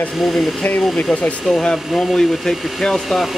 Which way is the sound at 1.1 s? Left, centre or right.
Left.